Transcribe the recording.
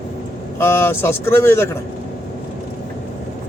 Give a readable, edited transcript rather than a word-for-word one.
Subscribe ചെയ്തേക്കണേ.